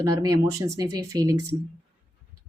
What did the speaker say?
మీ ఎమోషన్స్ని, మీ ఫీలింగ్స్ని.